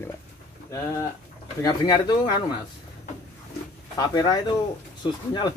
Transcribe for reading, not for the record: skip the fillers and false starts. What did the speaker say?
Ya, dengar-dengar itu anu Mas. Sapera itu susunya.